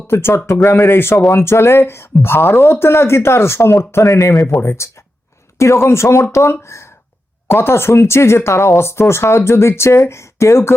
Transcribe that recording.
চট্টগ্রামের এইসব অঞ্চলে ভারত নাকি তার সমর্থনে নেমে পড়েছে। কিরকম সমর্থন? কথা শুনছি যে তারা অস্ত্র সাহায্য দিচ্ছে, কেউ কেউ।